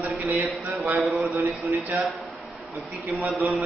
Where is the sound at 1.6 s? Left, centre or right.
Centre.